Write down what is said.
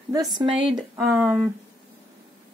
This made